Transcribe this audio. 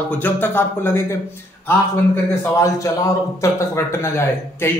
को, जब तक आपको लगे कि आंख बंद करके सवाल चला और उत्तर तक रट ना जाए, कई।